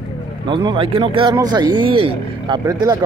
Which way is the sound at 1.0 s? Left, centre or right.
Right.